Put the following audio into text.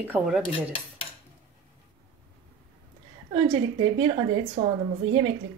Kavurabiliriz. Öncelikle bir adet soğanımızı yemeklik